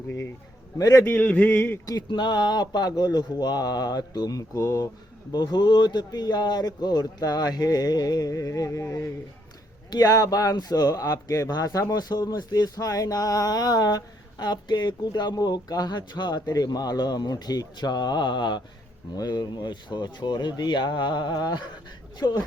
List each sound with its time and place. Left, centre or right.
0.8 s a man's voice: left
1.0 s speech: left
2.0 s speech: left
5.3 s speech: left
9.9 s speech: left
19.1 s speech: left
22.2 s speech: left